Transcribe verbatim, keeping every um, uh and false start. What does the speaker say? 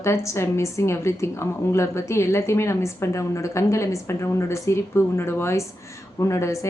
Touch, I'm missing everything. ஆமாம், உங்களை பற்றி எல்லாத்தையுமே நான் மிஸ் பண்ணுறேன். உன்னோட கண்களை மிஸ் பண்ணுறேன், உன்னோட சிரிப்பு, உன்னோட வாய்ஸ், உன்னோட.